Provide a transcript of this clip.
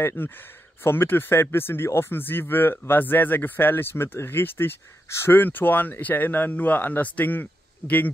Vom Mittelfeld bis in die Offensive war sehr, sehr gefährlich mit richtig schönen Toren. Ich erinnere nur an das Ding gegen